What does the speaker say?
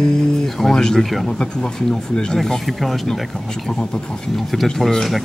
En HD. On va pas pouvoir filmer en Full HD. Ah d'accord, on filme plus en HD, d'accord. Je crois qu'on va pas pouvoir filmer en Full HD. C'est peut-être pour la